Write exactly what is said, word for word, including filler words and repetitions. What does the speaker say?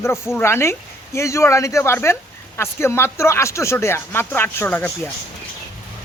Full running. এই জোড়াটা নিতে পারবেন আজকে মাত্র আটশো টাকা, মাত্র আটশো টাকা পেয়ার।